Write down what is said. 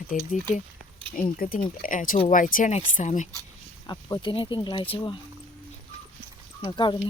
അതെഴുതിയിട്ട് എനിക്ക് ചൊവ്വാഴ്ചയാണ് എക്സാമ്. അപ്പോഴത്തേന് തിങ്കളാഴ്ച പോവാം. നിങ്ങൾക്ക് അവിടെ നിന്ന്.